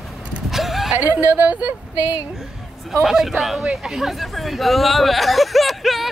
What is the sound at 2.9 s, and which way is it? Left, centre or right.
Speech, centre.